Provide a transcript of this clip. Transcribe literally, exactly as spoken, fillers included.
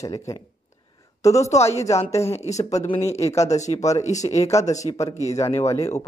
लिखें। तो दोस्तों आइए जानते हैं इस पद्मिनी एकादशी पर इस एकादशी पर किए जाने वाले उपाय।